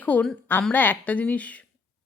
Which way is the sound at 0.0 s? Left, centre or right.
Left.